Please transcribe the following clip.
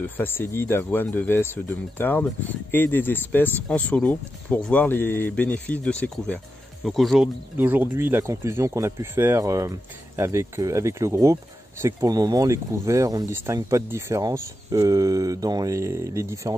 Phacélie, d'avoine, de vesce, de moutarde et des espèces en solo pour voir les bénéfices de ces couverts. Donc aujourd'hui, la conclusion qu'on a pu faire avec le groupe, c'est que pour le moment, les couverts, on ne distingue pas de différence dans les différents